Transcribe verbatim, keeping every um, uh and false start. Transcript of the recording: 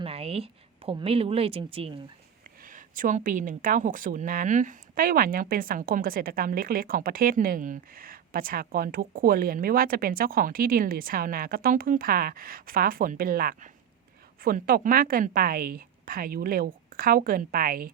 ไหน ผมไม่รู้เลยจริงๆ ช่วงปี หนึ่งเก้าหกศูนย์ นั้น ไต้หวันยังเป็นสังคมเกษตรกรรมเล็กๆของประเทศหนึ่ง ประชากรทุกครัวเรือนไม่ว่าจะเป็นเจ้าของที่ดินหรือชาวนาก็ต้องพึ่งพาฟ้าฝนเป็นหลัก ฝนตกมากเกินไป พายุเร็วเข้าเกินไป